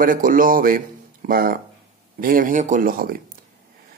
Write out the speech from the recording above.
করলেও হবে বা ভেঙে ভেঙে করলেও হবে।